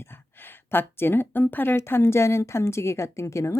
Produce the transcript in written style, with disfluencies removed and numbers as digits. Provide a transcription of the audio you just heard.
박쥐는 음파를 탐지하는 탐지기 같은 기능을